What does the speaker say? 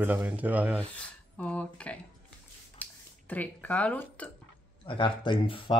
Tranquillamente, vai, vai. Ok. 3 Kalut. La carta infame.